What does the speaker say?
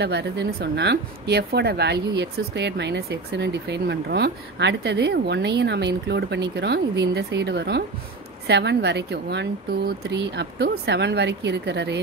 வருதுன்னு சொன்னால் எஃபோட value X square minus எக்ஸ்னு டிஃபைன் பண்ணுறோம். அடுத்தது ஒன்னையும் நம்ம இன்க்ளூட் பண்ணிக்கிறோம். இது இந்த சைடு வரும். 7 வரைக்கும், 1 2 3 up to 7 வரைக்கும் இருக்கிற.